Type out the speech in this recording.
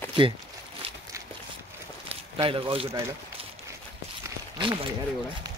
के? डाइलग, अघिको डाइलग होइन भाइ यार एउटा।